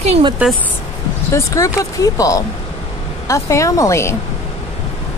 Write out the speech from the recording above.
With this group of people, a family.